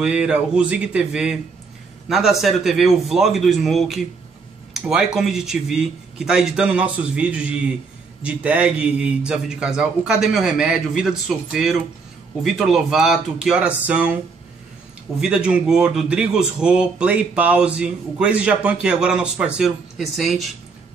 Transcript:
O Ruzig TV, Nada Sério TV, o Vlog do Smoke, o iComedy TV, que tá editando nossos vídeos de tag e desafio de casal, o Cadê Meu Remédio, Vida de Solteiro, o Vitor Lovato, Que Horas São, o Vida de um Gordo, Drigos Ro, Play Pause, o Crazy Japan, que é agora nosso parceiro recente.